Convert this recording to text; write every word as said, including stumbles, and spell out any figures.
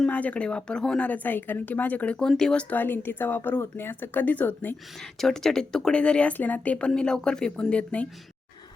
माझ्याकडे वापर होणारच आहे, कारण की माझ्याकडे कोणती वस्तू आली आणि तिचा वापर होत नाही असं कधीच होत नाही. छोटे छोटे तुकडे जरी असले ना, ते पण मी लवकर फेकून देत नाही.